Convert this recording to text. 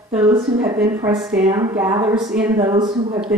those who have been pressed down, gathers in those who have been